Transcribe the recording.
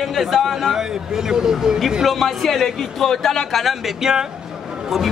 Ndenge eza wana, diplomatie eleki trop. Tala Kanambe bien.